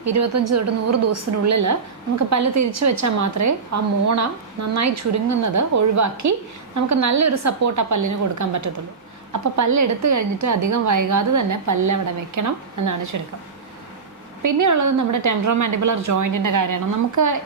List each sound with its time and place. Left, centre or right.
0.0 s a woman's voice: right
14.4 s a woman's voice: right